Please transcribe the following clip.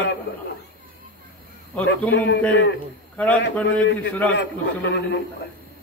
करना और तुम उनके खराब करने की शरारत को समझ नहीं पाए।